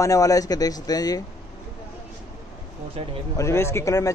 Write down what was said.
आने वाला है इसके, देख सकते हैं जी। Four side heavy border आ और जब इसके जाएगा। कलर।